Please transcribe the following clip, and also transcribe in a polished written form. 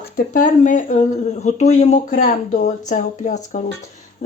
Тепер ми готуємо крем до цього пляцка.